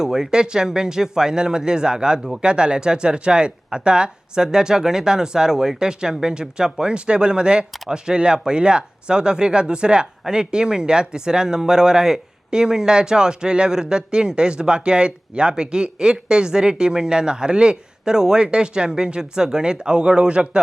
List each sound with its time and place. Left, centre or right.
0.0 s speech: centre